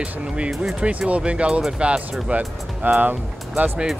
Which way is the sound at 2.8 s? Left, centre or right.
Right.